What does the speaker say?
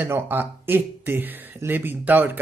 A este le he pintado el